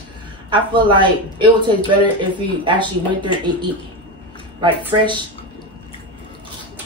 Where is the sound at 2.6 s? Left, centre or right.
Centre.